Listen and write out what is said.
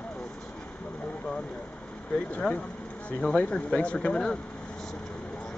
I'm gonna move on now. Great job. Okay. See you later. Thanks for coming out.